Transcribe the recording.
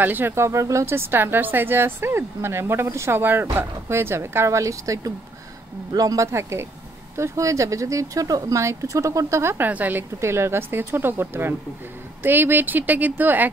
বালিশের কভারগুলো হচ্ছে স্ট্যান্ডার্ড সাইজে আছে, মানে মোটামুটি সবার হয়ে যাবে। কারো বালিশ তো একটু লম্বা থাকে, তো হয়ে যাবে। যদি ছোট মানে একটু ছোট করতে হয় আপনারা চাইলে একটু টেলর কাছ থেকে ছোট করতে পারেন। তো এই বেডশিটটা কিন্তু